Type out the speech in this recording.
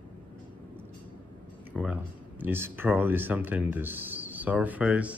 Well, it's probably something the surface.